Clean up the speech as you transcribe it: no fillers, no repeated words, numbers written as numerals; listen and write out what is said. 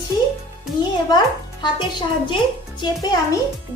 নিয়ে এবার হাতের সাহায্যে চেপে আমি।